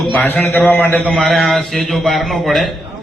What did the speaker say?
ભાષણ કરવા માટે તો મારે આ સેજો બહાર ન પડે.